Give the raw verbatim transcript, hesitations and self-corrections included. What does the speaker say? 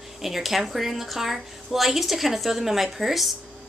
and your camcorder in the car. Well, I used to kind of throw them in my purse.